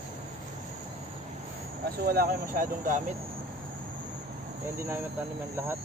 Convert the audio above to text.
Kaso wala kayo masyadong gamit. Kaya hindi namin mataniman lahat.